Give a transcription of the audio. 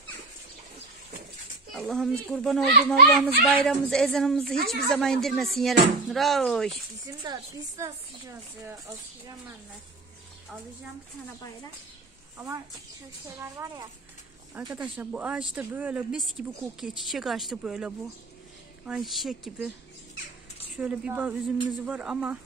Allah'ımız kurban olduğum Allah'ımız bayrağımızı, ezanımızı hiçbir zaman indirmesin yere. Nuray. Biz de asacağız ya. Asacağım ben de. Alacağım bir tane bayrak. Ama şu şeyler var ya. Arkadaşlar bu ağaç da böyle mis gibi kokuyor. Çiçek açtı böyle bu. Ay çiçek gibi. Şöyle bir bağ üzümümüz var ama.